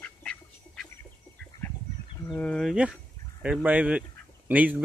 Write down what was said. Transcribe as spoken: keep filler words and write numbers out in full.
Uh, yeah, everybody that needs to be.